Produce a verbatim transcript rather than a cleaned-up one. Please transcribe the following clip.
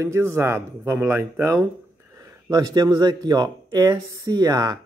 Aprendizado. Vamos lá então. Nós temos aqui, ó, S A.